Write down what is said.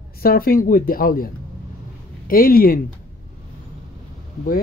Surfing with the Alien. Alien.